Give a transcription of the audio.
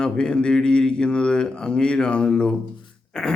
അഭയം തേടിയിരിക്കുന്നത് അങ്ങയിലാണല്ലോ.